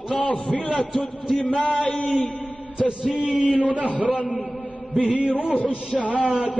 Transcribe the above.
قافلة الدماء تسيل نهرا به روح الشهادة.